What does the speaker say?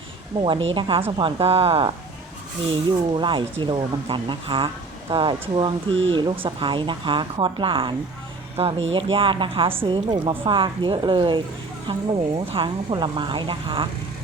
หมูอันนี้นะคะสมพรก็ มีอยู่หลายกิโลเหมือนกันนะคะ ก็ช่วงที่ลูกสะใภ้นะคะคลอดหลาน ก็มีญาติๆนะคะ ซื้อหมูมาฝากเยอะเลย ทั้งหมูทั้งผลไม้นะคะ